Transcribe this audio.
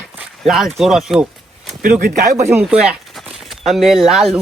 લાલ ચોરો છો. પેલું ગીત ગાયું પછી હું તો યા અમે લાલ.